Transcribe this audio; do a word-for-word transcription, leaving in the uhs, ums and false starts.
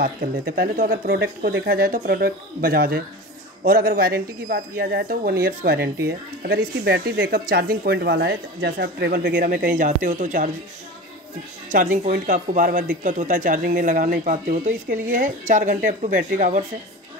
बात कर लेते हैं। पहले तो अगर प्रोडक्ट को देखा जाए तो प्रोडक्ट बजाज है, और अगर वारंटी की बात किया जाए तो one years warranty है। अगर इसकी battery backup charging point वाला है, जैसे आप ट्रेवल वगैरह में कहीं जाते हो तो charge charging point का आपको बार बार दिक्कत होता है, चार्जिंग में लगा नहीं पाते हो, तो इसके लिए है चार घंटे up to battery का आवर्स है।